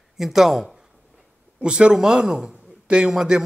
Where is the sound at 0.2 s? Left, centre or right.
Centre.